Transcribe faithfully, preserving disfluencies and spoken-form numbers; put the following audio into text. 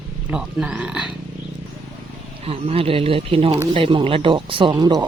รอบหน้า หามาเรื่อยๆพี่น้องได้หมองละดอกสองดอก